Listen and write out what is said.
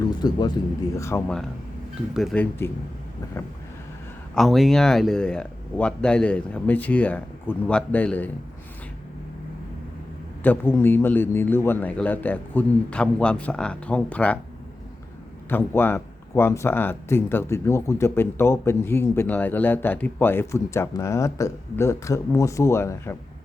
รู้สึกว่าสิ่งดีๆก็เข้ามาซึ่งเป็นเรื่องจริงนะครับ เอาง่ายๆเลยอะวัดได้เลยนะครับ ไม่เชื่อคุณวัดได้เลย จะพรุ่งนี้มะรืนนี้หรือวันไหนก็แล้ว แต่คุณทำความสะอาดห้องพระ ทำความสะอาดสิ่งศักดิ์สิทธิ์ไม่ว่าคุณจะเป็นโต๊ะเป็นหิ้งเป็นอะไรก็แล้ว แต่ที่ปล่อยให้ฝุ่นจับนะเตอะเลอะเทอะมั่วซั่วนะครับ